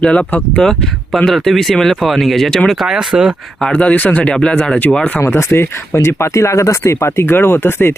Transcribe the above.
आपल्याला फक्त 15 ते 20 ml फवारणी घ्यायची. याच्यामुळे काय असतं, 8-10 दिवसांसाठी आपल्या झाडाची वाढ थांबत असते, पण जी पाती लागत असते, पाती गड होत असते.